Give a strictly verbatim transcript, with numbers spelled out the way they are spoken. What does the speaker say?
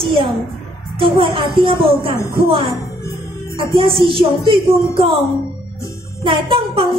性，佮我阿爹无仝款。阿爹时常对阮讲，若会当帮。